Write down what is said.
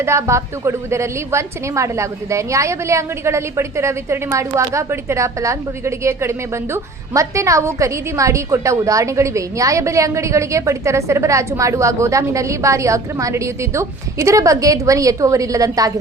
ಬಾಬ್ತು ಕೊಡುವುದರಲ್ಲಿ ವಂಚನೆ ಮಾಡಲಾಗುತ್ತಿದೆ. ನ್ಯಾಯಬೆಲೆ ಅಂಗಡಿಗಳಲ್ಲಿ ಪಡಿತರ ವಿತರಣೆ ಮಾಡುವಾಗ ಪಡಿತರ ಫಲಾನುಭವಿಗಳಿಗೆ ಕಡಿಮೆ ಬಂದು ಮತ್ತೆ ನಾವು ಖರೀದಿ ಮಾಡಿ ಕೊಟ್ಟ ಉದಾಹರಣೆಗಳಿವೆ. ನ್ಯಾಯಬೆಲೆ ಅಂಗಡಿಗಳಿಗೆ ಪಡಿತರ ಸರಬರಾಜು ಮಾಡುವ ಗೋದಾಮಿನಲ್ಲಿ ಭಾರಿ ಅಕ್ರಮ ನಡೆಯುತ್ತಿದ್ದು, ಇದರ ಬಗ್ಗೆ ಧ್ವನಿ ಎತ್ತುವವರಿಲ್ಲದಂತಾಗಿದೆ.